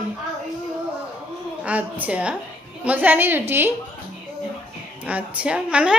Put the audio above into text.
আচ্ছা, মজানি রুটি। আচ্ছা, মানে।